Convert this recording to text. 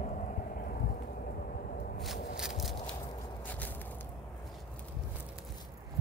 (no speech)